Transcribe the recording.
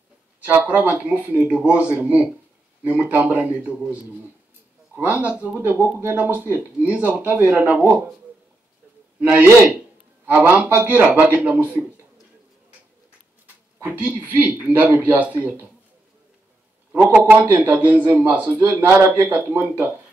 Kyakulaba nti mufuna eddoboozi limu ne mutambula n'eddoboozi limu, kubanga obudde bw'okugenda mu theatre nyinza butabeera nabwo, naye abampagira bagenda mu theatre. Ku TV ndaba ebya theatre. Local content agenze mu maaso, nalabye kati monitor.